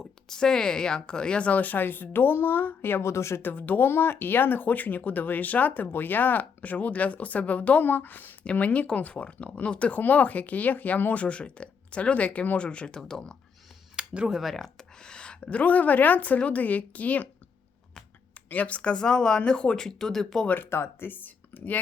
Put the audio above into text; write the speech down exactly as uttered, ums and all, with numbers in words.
Це як я залишаюсь вдома, я буду жити вдома, і я не хочу нікуди виїжджати, бо я живу для у себе вдома, і мені комфортно. Ну, в тих умовах, які є, я можу жити. Це люди, які можуть жити вдома. Другий варіант. Другий варіант — це люди, які, я б сказала, не хочуть туди повертатись.